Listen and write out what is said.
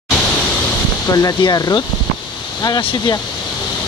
Con la tía Ruth. Hágase, tía.